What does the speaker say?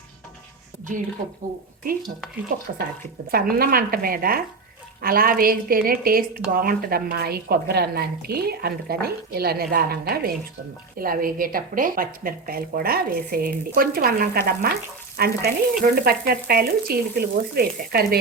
జీడిపప్పు ఇంకొకసారి తిప్పుదాం. సన్న మంట మీద అలా వేగితేనే టేస్ట్ బాగుంటుందమ్మా ఈ కొబ్బరి అన్నానికి. అందుకని ఇలా నిదానంగా వేయించుకుందాం. ఇలా వేగేటప్పుడే పచ్చిమిరపకాయలు కూడా వేసేయండి. కొంచెం అన్నం కదమ్మా, అందుకని 2 పచ్చిమిరపకాయలు చీలికలు కోసి వేసాను.